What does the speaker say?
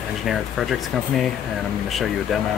Engineer at the Fredrix Company, and I'm going to show you a demo